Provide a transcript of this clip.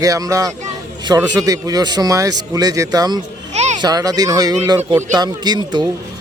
আমরা সরস্বতী পুজোর সময় স্কুলে যেতাম, সারাটা দিন হই হুল্লোড় করতাম, কিন্তু